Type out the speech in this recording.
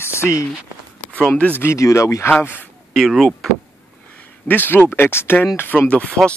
See from this video that we have a rope. This rope extends from the first